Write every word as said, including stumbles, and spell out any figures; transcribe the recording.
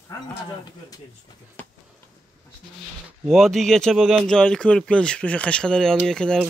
Hamma joyni ko'rib kelishdi. Vodiygacha bo'lgan joyni ko'rib kelishibdi o'sha qashqadaryolik akalarimiz.